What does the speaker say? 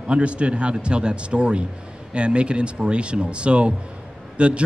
Understood how to tell that story and make it inspirational. So the